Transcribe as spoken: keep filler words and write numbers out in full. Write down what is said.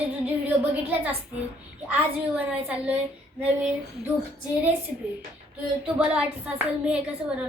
जुने व्हिडिओ बघितलेच असतील. आज मी बनवायला चाललोय नवीन धूपची रेसिपी. तू तुम्हाला वाटत असेल मी हे कसं बनवलं.